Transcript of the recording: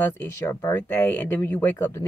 It's your birthday, and then when you wake up the